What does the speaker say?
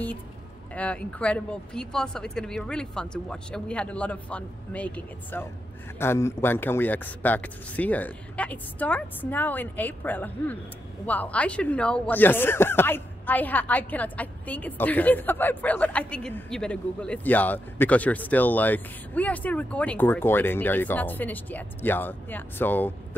Meet incredible people, so it's going to be really fun to watch, and we had a lot of fun making it. So. And when can we expect to see it? Yeah, it starts now in April. Wow, I should know what date. I cannot. I think it's 30th of April, but I think you better Google it. Yeah, because you're still like... We are still recording. Recording, there you go. It's not finished yet. Yeah. Yeah. So.